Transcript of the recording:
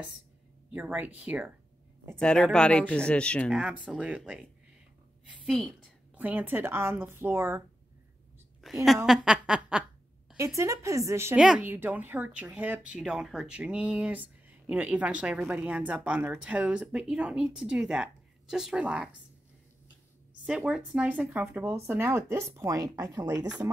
You're right here. It's a better Better body motion. position. Absolutely. Feet planted on the floor. You know, it's in a position where Yeah. you don't hurt your hips, you don't hurt your knees. You know, eventually everybody ends up on their toes, but you don't need to do that. Just relax. Sit where it's nice and comfortable. So now at this point, I can lay this in my